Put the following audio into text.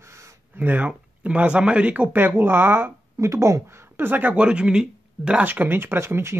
né? Mas a maioria que eu pego lá, muito bom. Apesar que agora eu diminui drasticamente, praticamente em